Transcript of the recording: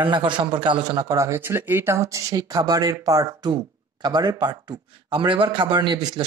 রান্নাঘর সম্পর্কে আলোচনা করা হয়েছিল। এইটা হচ্ছে সেই খাবারের পার্ট 2, খাবারের পার্ট 2। আমরা এবার খাবার নিয়ে বিশ্লেষণ।